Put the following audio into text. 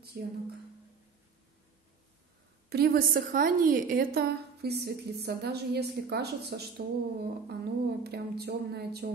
Оттенок. При высыхании это высветлится, даже если кажется, что оно прям темное-темное.